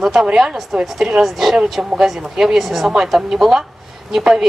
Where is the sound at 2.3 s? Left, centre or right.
Centre.